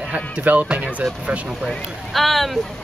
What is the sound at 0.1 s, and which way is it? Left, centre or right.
Speech, right.